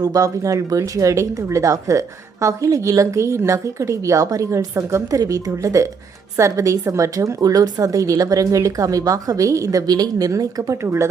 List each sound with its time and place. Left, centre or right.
0.0 s speech: right
10.8 s speech: right